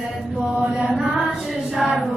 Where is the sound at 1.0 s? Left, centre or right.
Centre.